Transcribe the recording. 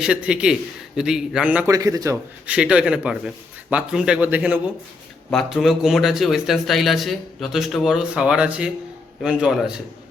এসে থেকে যদি রান্না করে খেতে চাও সেটাও এখানে পারবে। বাথরুমটা একবার দেখে নেবো। বাথরুমেও কোমোড আছে, ওয়েস্টার্ন স্টাইল আছে, যথেষ্ট বড় শাওয়ার আছে এবং জল আছে।